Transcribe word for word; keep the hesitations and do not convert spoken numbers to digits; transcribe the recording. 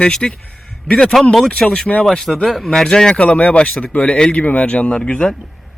Seçtik. Bir de tam balık çalışmaya başladı. Mercan yakalamaya başladık. Böyle el gibi mercanlar, güzel.